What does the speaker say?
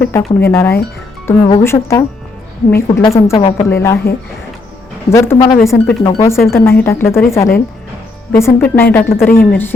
पीठ टाकून घेणार आहे. तुम्ही बघू शकता मी कुठला चमचा वापरलेला आहे. जर तुम्हाला बेसन पीठ नको असेल तर नाही टाकलं तरी चालेल. बेसन पीठ नाही टाकलं तरी ही मिरची.